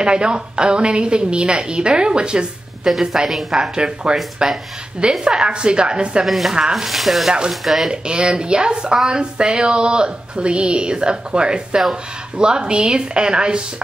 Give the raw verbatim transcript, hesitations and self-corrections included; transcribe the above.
And I don't own anything Nina either, which is the deciding factor, of course. But this I actually got in a seven and a half, so that was good. And yes, on sale, please, of course. So love these, and I